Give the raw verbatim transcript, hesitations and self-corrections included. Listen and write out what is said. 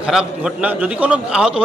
খারাপ ঘটনা, যদি কোনো আহত।